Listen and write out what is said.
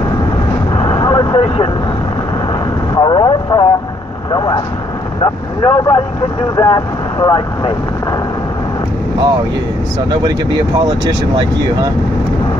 Politicians are all talk, no action. No, nobody can do that like me. Oh, yeah. So nobody can be a politician like you, huh?